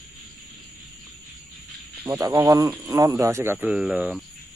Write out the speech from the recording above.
Mau tak kongkon ndase gak gelem.